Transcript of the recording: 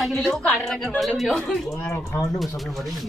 वो काटेर घर वाले भी हो। खुवाउनु सक्नु पऱ्यो नि।